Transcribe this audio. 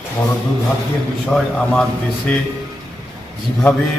বড় দুর্ভাগ্যের বিষয়, আমার দেশে যেভাবে